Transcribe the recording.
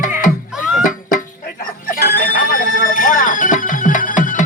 போடா.